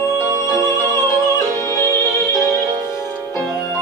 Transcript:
(no speech)